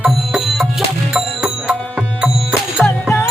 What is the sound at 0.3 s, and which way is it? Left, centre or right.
Music, centre.